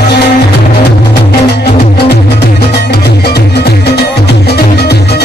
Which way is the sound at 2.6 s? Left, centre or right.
Left.